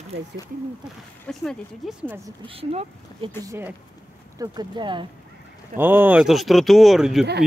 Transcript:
Вот именно так. Вот смотрите, вот здесь у нас запрещено, это же только для... А, это же тротуар идет.